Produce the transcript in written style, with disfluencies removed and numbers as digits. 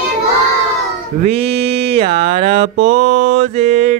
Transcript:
We are opposite.